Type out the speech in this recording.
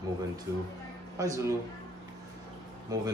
Move into, hi Zulu. Move.